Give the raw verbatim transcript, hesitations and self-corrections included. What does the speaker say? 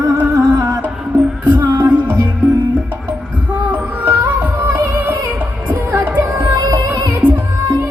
ตขายหญิง ขอ ให้ เชื่อใจ ชาย